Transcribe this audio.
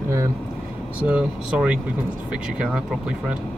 So, sorry we couldn't fix your car properly, Fred.